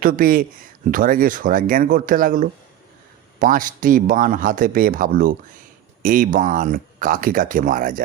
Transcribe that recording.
পেয়ে ধরাকে সরাজ্ঞান করতে লাগলো। পাঁচটি বাণ হাতে পেয়ে ভাবল, এই বাণ কাকে কাকে মারা যায়।